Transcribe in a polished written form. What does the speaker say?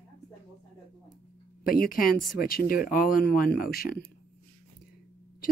But you can switch and do it all in one motion.